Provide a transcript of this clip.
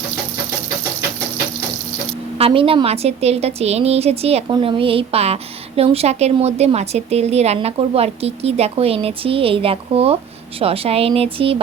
আমি না মাছের তেলটা চেয়ে নিয়ে এসেছি। এখন আমি এই পালং শাকের মধ্যে মাছের তেল দিয়ে রান্না করব। আর কি কি দেখো এনেছি, এই দেখো শসা এনেছি।